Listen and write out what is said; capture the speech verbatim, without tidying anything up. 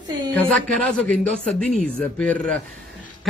Sì. Casacca raso che indossa Denise per